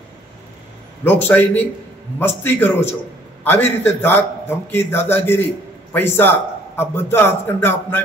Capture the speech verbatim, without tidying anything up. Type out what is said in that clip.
લોકશાહીની મસ્તી કરો છો. આવી રીતે ધાક, ધમકી, દાદાગીરી, પૈસા, આ બધા હથકંડા અપનાવી.